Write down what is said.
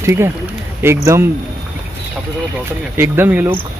ठीक है, एकदम एकदम ये लोग।